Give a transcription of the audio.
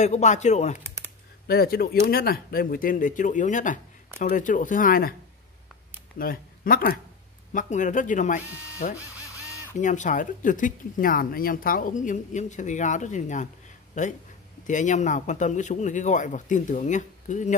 Đây có 3 chế độ này. Đây là chế độ yếu nhất này, đây mũi tên để chế độ yếu nhất này. Sau đây chế độ thứ hai này. Đây, max này, max nghĩa là rất là mạnh. Đấy. Anh em xài rất là thích nhàn, anh em tháo ống yếm yếm xe ga rất là nhàn. Đấy. Thì anh em nào quan tâm cái súng này cứ gọi và tin tưởng nhé, cứ nhận.